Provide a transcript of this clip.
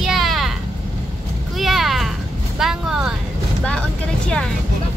Kuya! Kuya! Bangon! Baon ka na dyan.